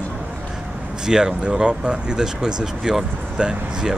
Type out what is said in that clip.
Vieram da Europa e das coisas pior que tenho vieram.